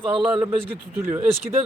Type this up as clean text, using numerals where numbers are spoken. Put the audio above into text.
Ağlarla mezgit tutuluyor. Eskiden.